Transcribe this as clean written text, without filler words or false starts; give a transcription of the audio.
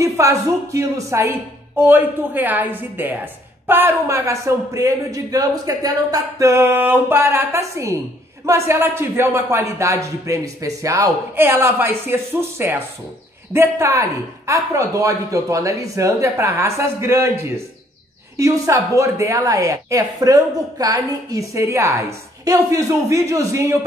Que faz o quilo sair R$ 8,10. Para uma ração prêmio, digamos que até não tá tão barata assim. Mas se ela tiver uma qualidade de prêmio especial, ela vai ser sucesso. Detalhe, a ProDog que eu tô analisando é para raças grandes. E o sabor dela é frango, carne e cereais. Eu fiz um videozinho.